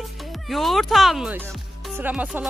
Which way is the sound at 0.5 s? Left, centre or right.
Centre.